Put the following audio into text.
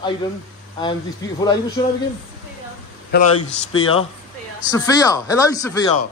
Aidan and this beautiful lady. What's your name again? Sophia. Hello, Sophia. Sophia. Sophia. Hello, Sophia.